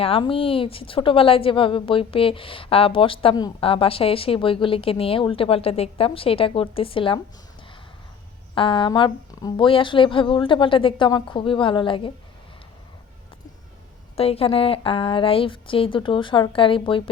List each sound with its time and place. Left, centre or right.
0.0 s a woman's voice: left
8.5 s a woman's voice: left
14.2 s a woman's voice: left